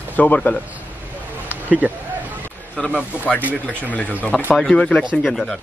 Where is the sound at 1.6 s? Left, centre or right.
Centre.